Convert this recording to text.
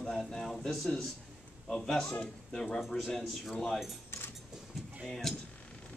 That now. This is a vessel that represents your life. And